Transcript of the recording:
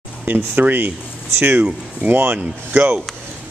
In 3, 2, 1, go.